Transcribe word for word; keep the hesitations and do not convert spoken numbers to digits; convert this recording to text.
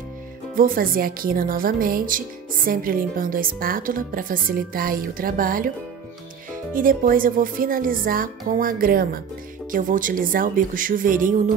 Vou fazer a quina novamente, sempre limpando a espátula para facilitar aí o trabalho. E depois eu vou finalizar com a grama, que eu vou utilizar o bico chuveirinho.